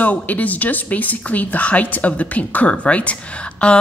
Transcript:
So it is just basically the height of the pink curve, right?